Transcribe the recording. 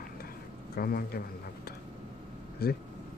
까만 게 맞나 보다. 그지?